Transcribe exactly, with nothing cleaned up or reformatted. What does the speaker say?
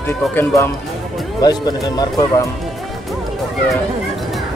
Token Bam, Vice President Marco Bam, oke.